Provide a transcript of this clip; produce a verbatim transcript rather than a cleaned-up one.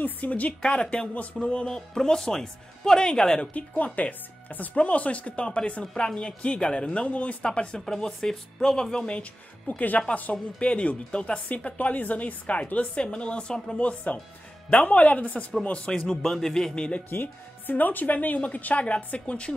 Em cima de cara tem algumas promo- promoções. Porém, galera, o que que acontece? Essas promoções que estão aparecendo pra mim aqui, galera, não vão estar aparecendo pra vocês, provavelmente, porque já passou algum período. Então tá sempre atualizando a Sky. Toda semana lança uma promoção. Dá uma olhada nessas promoções no banner vermelho aqui. Se não tiver nenhuma que te agrada, você continua.